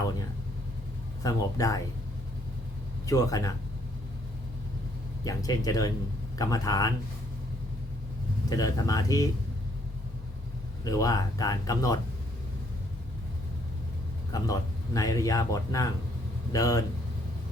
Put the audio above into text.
เนี่ย สงบได้ ชั่วขณะ อย่างเช่นจะเดินกรรมฐาน จะเดินสมาธิ หรือว่าการกำหนด ในอิริยาบถนั่งเดิน